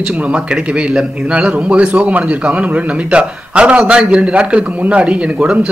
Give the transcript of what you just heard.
மூலமா கிடைக்கவே இல்லை. இதனால ரொம்பவே சோகம் அடைஞ்சிருக்காங்க நம்மளோட நமிதா. அதனால தான் 2 நாட்களுக்கு முன்னாடி எனக்கு உடம்பு